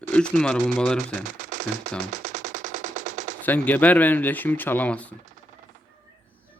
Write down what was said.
3 numara bombalarım seni. Heh, tamam. Sen geber, benim leşimi çalamazsın.